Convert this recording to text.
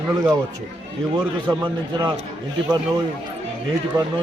పన్నులు కావచ్చు, ఈ ఊరుకు సంబంధించిన ఇంటి పన్ను, నీటి పన్ను.